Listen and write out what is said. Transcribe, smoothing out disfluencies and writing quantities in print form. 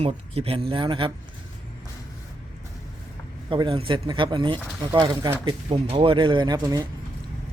หมดกี่แผ่นแล้วนะครับ ก็เป็นอันเสร็จนะครับ อันนี้แล้วก็ทำการปิดปุ่ม power ได้เลยนะครับ ตรงนี้